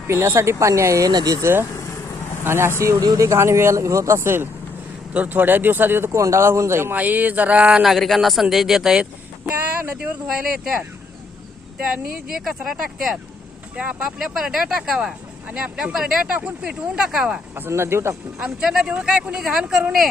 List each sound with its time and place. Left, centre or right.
0.1 s speech: right
3.0 s speech: right
5.1 s speech: right
6.9 s speech: centre
7.9 s speech: centre
9.8 s speech: centre
11.8 s speech: centre
17.5 s speech: right
18.3 s speech: centre